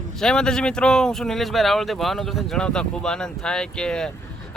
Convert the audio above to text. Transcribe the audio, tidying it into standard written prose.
જય માતાજી મિત્રો, હું છું નિલેશભાઈ રાવળદેવ, ભાવનગરથી. જણાવતા ખૂબ આનંદ થાય કે.